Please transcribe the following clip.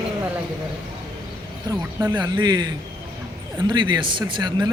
ಮೇಲಾಗಿದ್ದಾರೆ. ಅಂದರೆ ಒಟ್ಟಿನಲ್ಲಿ ಅಲ್ಲಿ ಅಂದರೆ ಇದು SSLC ಆದಮೇಲೆ.